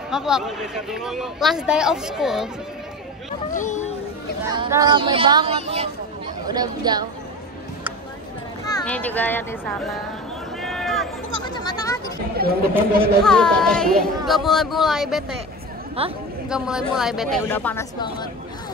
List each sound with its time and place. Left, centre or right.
0.1 s speech: centre
3.5 s speech: left
4.5 s speech: centre
8.6 s a child's voice: centre
10.6 s run: centre
11.4 s speech: centre
12.4 s speech: right
13.2 s speech: centre
16.0 s speech: right
16.4 s speech: centre